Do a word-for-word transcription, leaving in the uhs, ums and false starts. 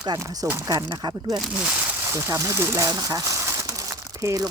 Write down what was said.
กันผสมกันนะคะเพื่อนๆนี่เดี๋ยวทำให้ดูแล้วนะคะ เทลง